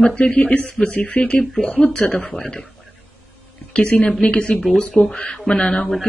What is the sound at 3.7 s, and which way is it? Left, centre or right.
Speech, left.